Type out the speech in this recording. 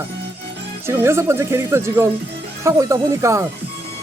지금 여섯 번째 캐릭터 지금 하고 있다 보니까.